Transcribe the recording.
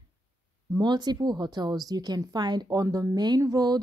Multiple hotels you can find on the main road.